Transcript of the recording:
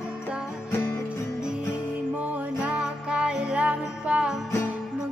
At hindi mo na kailangan pa.